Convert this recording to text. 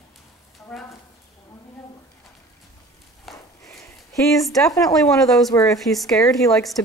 Around. Don't run me over. He's definitely one of those where if he's scared, he likes to